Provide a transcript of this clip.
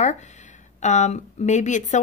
Maybe it's so